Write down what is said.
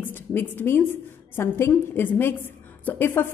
Mixed means something is mixed. So if a